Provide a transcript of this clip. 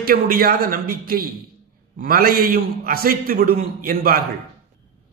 முடியாத நம்பிக்கை மலையையும் அசைத்துவிடும் என்பார்கள்.